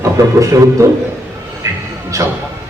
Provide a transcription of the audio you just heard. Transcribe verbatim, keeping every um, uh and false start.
আপনার প্রশ্নের উত্তর? ইনশাআল্লাহ।